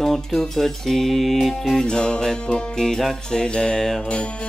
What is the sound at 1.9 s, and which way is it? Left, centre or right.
Music, left.